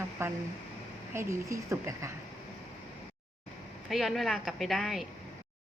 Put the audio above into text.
ฟัน ให้ดีที่สุดอะค่ะ ถ้าย้อนเวลากลับไปได้